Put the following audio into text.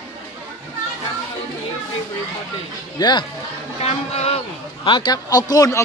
Cảm ơn you everybody. Yeah. Cảm ơn. អាកាប់អរគុណ។